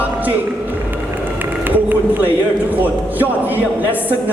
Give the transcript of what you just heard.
จริง พวกคุณ player ทุกคนยอดเยี่ยมและสง่า